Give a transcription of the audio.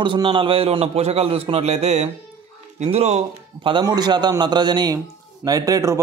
3045లో ఉన్న పోషకాలు చూసుకున్నట్లయితే ఇందులో 13% నత్రజని నైట్రేట్ రూపంలో.